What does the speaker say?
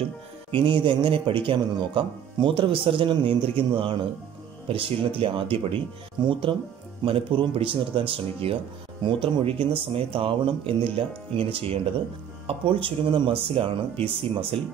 ഇനി ഇതെങ്ങനെ പഠിക്കാമെന്ന് നോക്കാം. മൂത്രവിസർജനം നിയന്ത്രിക്കുന്നതാണ് പരിശീലനത്തിലെ ആദ്യപടി. മൂത്രം മനഃപൂർവ്വം പിടിച്ചു നിർത്താൻ ശ്രമിക്കുക. മൂത്രം ഒഴിക്കുന്ന സമയത്താവണം എന്നില്ല ഇങ്ങനെ ചെയ്യേണ്ടത്. അപ്പോൾ ചുരുങ്ങുന്ന മസിലാണ് PC muscle.